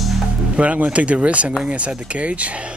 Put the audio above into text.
But I'm going to take the risk. I'm going inside the cage.